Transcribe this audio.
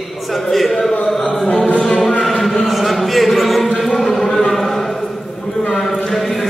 San Pietro. San Pietro. Voleva chiarire.